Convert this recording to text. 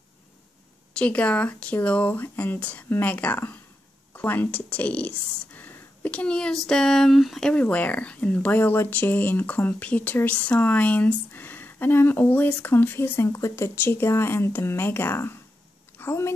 Giga, kilo, and mega quantities. We can use them everywhere, in biology, in computer science, and I'm always confusing with the giga and the mega. How many